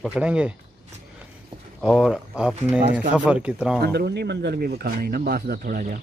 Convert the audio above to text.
पकड़ेंगे और अपने सफ़र की तरह। अंदरूनी मंजर भी दिखाना ही ना बस का थोड़ा जा।